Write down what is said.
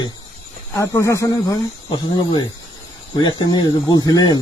আর প্রশাসনের ভয়ে। প্রশাসনের ভয়ে। ওই একটা মেয়ে যে বলছিলেন।